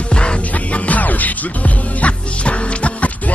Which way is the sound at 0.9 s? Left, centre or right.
Left.